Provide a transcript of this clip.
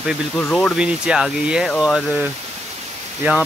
पे बिल्कुल रोड भी नीचे आ गई है और यहाँ।